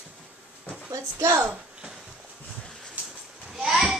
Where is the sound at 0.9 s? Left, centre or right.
Right.